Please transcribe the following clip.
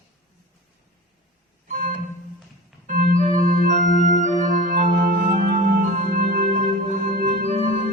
(no speech)